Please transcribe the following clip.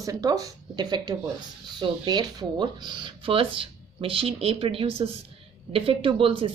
Of defective bolts. So therefore, first machine A produces defective bolts is